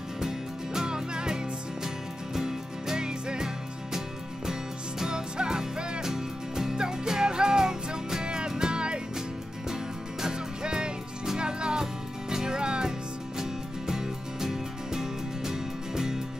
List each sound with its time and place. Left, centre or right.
0.2 s music: centre
4.5 s music: centre
10.2 s music: centre